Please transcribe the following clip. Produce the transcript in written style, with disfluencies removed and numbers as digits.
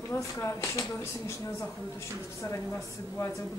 Будь ласка, щодо сьогоднішнього заходу, то що безпосередньо у вас відбувається, ви